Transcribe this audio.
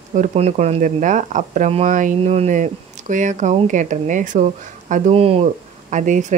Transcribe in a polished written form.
ஒரு பொண்ணு கொண்டு வந்திருந்தா. அப்புறமா இன்னொன்று கொய்யாக்காவும் கேட்டிருந்தேன். ஸோ அதுவும் அதே.